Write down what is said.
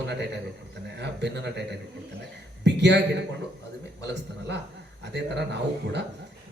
ಟೈಟಾಗಿ ಹಿಡ್ಕೊಳ್ತಾನೆ, ಬೆನ್ನನ್ನು ಟೈಟಾಗಿ ಹಿಡ್ಕೊಳ್ತಾನೆ, ಬಿಗಿಯಾಗಿ ಹಿಡ್ಕೊಂಡು ಅದುಮೆ ಮಲಗಿಸ್ತಾನಲ್ಲ, ಅದೇ ಥರ ನಾವು ಕೂಡ.